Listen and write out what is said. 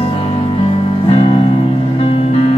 (no speech)